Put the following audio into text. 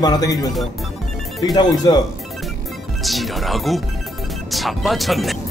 하나 땡겨주면서 대기 타고 있어. 지랄하고 자빠졌네.